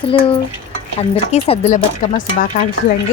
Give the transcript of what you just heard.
అసలు అందరికీ సద్దుల బతుకమ్మ శుభాకాంక్షలు అండి.